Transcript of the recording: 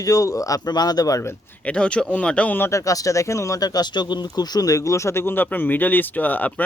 আপনি বানাতে পারবেন। এটা হচ্ছে ওনাটার কাজটা দেখেন, ওনাটার কাজটাও কিন্তু খুব সুন্দর। এগুলোর সাথে কিন্তু আপনার মিডল ইস্ট আপনার।